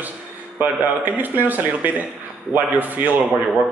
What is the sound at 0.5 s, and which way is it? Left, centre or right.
Speech, right.